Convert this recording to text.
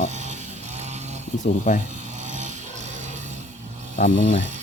มันสูงไป ต่ำลงหน่อย